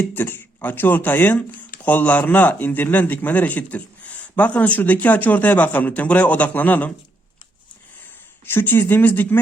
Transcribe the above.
Eşittir. Açıortayın kollarına indirilen dikmeler eşittir. Bakın şuradaki açıortaya bakalım lütfen. Buraya odaklanalım. Şu çizdiğimiz dikme.